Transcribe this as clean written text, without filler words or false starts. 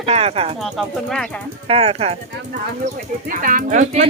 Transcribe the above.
ค่ะค่ะ ขอบคุณมากค่ะ ค่ะค่ะ ตามอยู่ ที่ตามอยู่ที่